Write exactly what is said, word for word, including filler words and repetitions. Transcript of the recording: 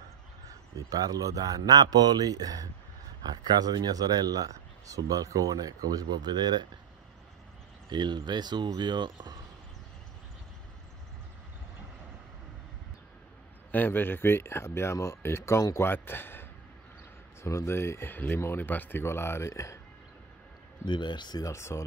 Vi parlo da Napoli, a casa di mia sorella, sul balcone, come si può vedere, il Vesuvio. E invece qui abbiamo il Kumquat, sono dei limoni particolari, diversi dal solito.